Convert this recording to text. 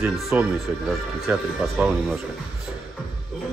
День сонный сегодня, даже в кинотеатре поспал немножко.